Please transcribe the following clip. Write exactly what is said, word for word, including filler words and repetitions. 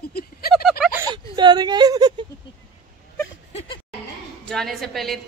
डर गए। जाने से पहले।